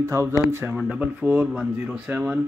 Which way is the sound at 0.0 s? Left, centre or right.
Right.